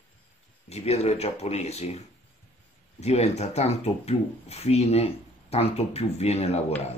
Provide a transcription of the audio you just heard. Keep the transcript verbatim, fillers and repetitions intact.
Di pietre giapponesi diventa tanto più fine, tanto più viene lavorata.